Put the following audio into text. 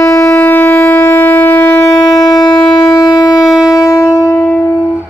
(no speech)